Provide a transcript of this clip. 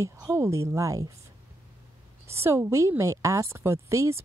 Holy life. So we may ask for these.